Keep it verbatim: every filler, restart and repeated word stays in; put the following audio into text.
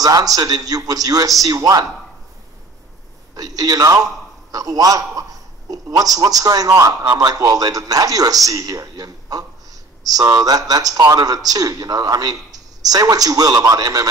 Answered in U, with U F C one. You know, why? What's, what's going on? And I'm like, well, they didn't have U F C here, you know. So that that's part of it too, you know. I mean, say what you will about M M A.